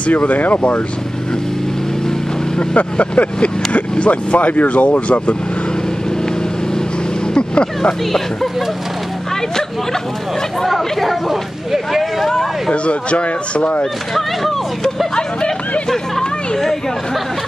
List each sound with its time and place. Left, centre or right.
0.0 s speech: left
2.7 s speech: left
7.3 s speech: left
10.6 s speech: centre
11.7 s vehicle: centre
12.3 s a sound: centre
12.8 s speech: left
14.1 s speech: centre